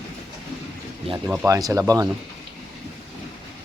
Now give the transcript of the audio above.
Hindi natin mapain sa labangan, no?